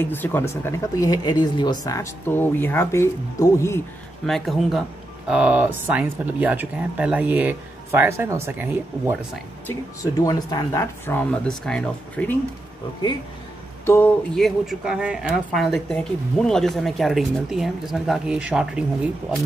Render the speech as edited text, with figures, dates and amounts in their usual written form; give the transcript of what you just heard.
एक दूसरे को अंडरस्टैंड करने का। तो ये है एरीज, लियो, सैज। तो यहाँ पे दो ही मैं कहूँगा साइंस मतलब ये आ चुके हैं। पहला ये फायर साइन और सेकंड है ये वाटर साइन, ठीक है। So do understand that from this kind of reading, okay. तो ये हो चुका है। एंड अब फाइनल देखते हैं कि मूनोलॉजी से हमें क्या रीडिंग मिलती है। जैसे मैंने कहा कि ये शॉर्ट रीडिंग होगी, तो अब।